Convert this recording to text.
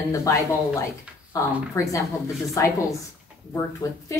the Bible, like, for example, the disciples worked with fish.